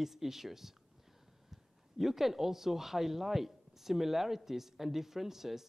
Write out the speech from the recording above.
These issues. You can also highlight similarities and differences.